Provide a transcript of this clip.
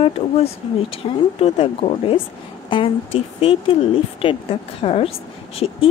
Was returned to the goddess and Te Fiti lifted the curse. She